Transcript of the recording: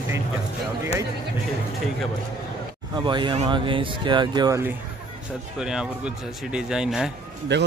ठीक है भाई। हाँ भाई हम आ गए इसके आगे वाली छत पर, यहाँ पर कुछ ऐसी डिजाइन है। देखो।